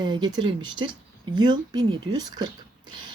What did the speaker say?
getirilmiştir. Yıl 1740.